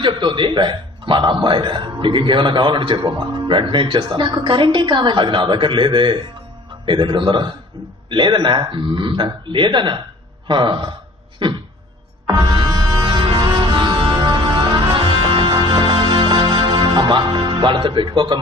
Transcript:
చెప్తోంది. రేయ్, మన అమ్మాయిరా. నీకు ఇంకేమైనా కావాలంటే చెప్పమ్మా, వెంటనే ఇచ్చేస్తాను. నాకు కరెంటే కావాలి. అది నా దగ్గర లేదే. నీ దగ్గర ఉందరా? లేదన్నా. లేదన్నా. హా. అమ్మా, వాళ్ళతో పెట్టుకోకమ్మా.